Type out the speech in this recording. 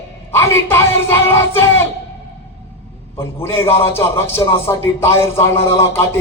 आम्ही टायर जाळला असेल, पण गुन्हेगाराच्या रक्षणासाठी टायर जाळणाऱ्याला काठी.